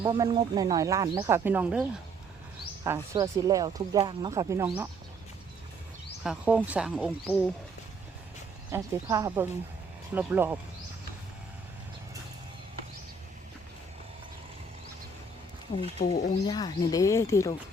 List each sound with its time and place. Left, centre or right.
0.0 s speech: centre
2.8 s speech: centre
6.2 s speech: centre
8.7 s speech: centre
16.0 s speech: left
16.5 s speech: centre